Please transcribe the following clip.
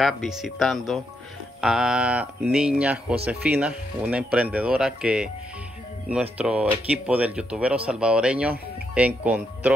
Visitando a Niña Josefina, una emprendedora que nuestro equipo del youtubero salvadoreño encontró.